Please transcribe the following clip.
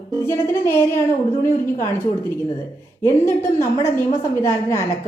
പൊതുജനത്തിന് നേരെയാണ് ഉടുതുണി ഉരിഞ്ഞു കാണിച്ചു കൊടുത്തിരിക്കുന്നത്. എന്നിട്ടും നമ്മുടെ നിയമ സംവിധാനത്തിന് അനക്കം.